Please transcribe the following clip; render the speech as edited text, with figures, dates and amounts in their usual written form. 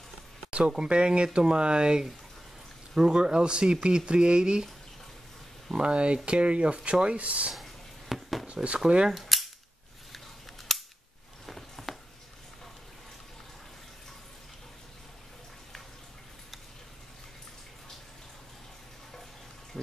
So comparing it to my Ruger LCP 380, my carry of choice. So it's clear.